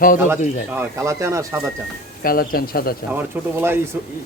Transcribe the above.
সহোদর দুই ভাই। হ্যাঁ, কালা চান আর সাদা চান। কালা চান, সাদা চান। আমার ছোটবেলায়।